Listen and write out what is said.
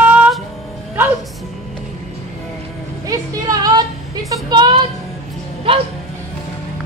Istirahat di tempat. Gerak.